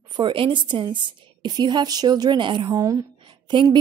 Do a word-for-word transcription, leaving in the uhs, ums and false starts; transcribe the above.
For instance, if you have children at home, think.